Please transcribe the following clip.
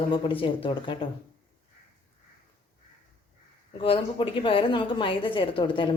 ഗോതമ്പ് പൊടി ചേർത്ത് കൊടുക്കാം കേട്ടോ. ഗോതമ്പ് പൊടിക്ക് പകരം നമുക്ക് മൈദ ചേർത്ത് കൊടുത്താലും.